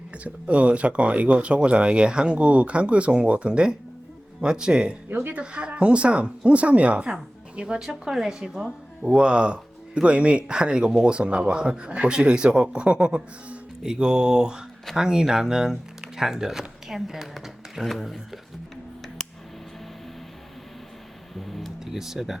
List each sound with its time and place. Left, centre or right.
0.3 s speech: centre
5.0 s speech: right
5.3 s speech: centre
21.3 s music: centre